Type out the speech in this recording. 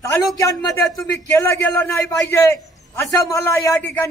तालुक्यांमध्ये तुम्ही केलं गेलं नाही पाहिजे असं मला या ठिकाणी.